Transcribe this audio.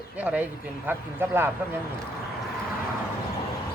แนวใดที่เป็นผักกินกับลาบกับหยังนี่